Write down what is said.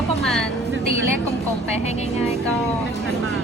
ประมาณตีเลขกลมๆไปให้ง่าย ๆ ก็ 1,000 บาท